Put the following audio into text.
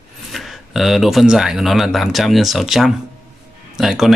Độ phân giải của nó là 800 x 600. Đấy, con.